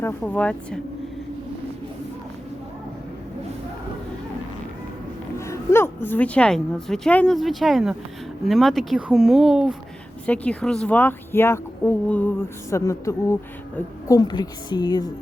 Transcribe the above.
Фотографуватися. Ну, звичайно, звичайно, звичайно. Нема таких умов, всяких розваг, як у комплексі.